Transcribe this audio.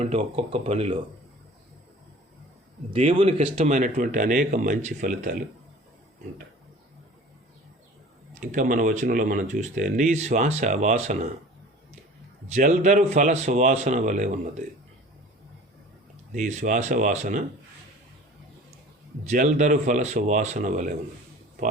ఒక్కొక్క పనిలో దేవునికి ఇష్టమైనటువంటి అనేక మంచి ఫలితాలు ఉంటాయి. ఇంకా మన వచనంలో మనం చూస్తే, నీ శ్వాస వాసన జల్దరు ఫల సువాసన వలె ఉన్నది. నీ శ్వాస వాసన జల్దరు ఫల సువాసన వలె ఉన్నది.